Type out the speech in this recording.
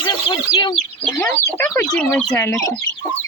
Захотів? Га? Хто хотів вечеряти?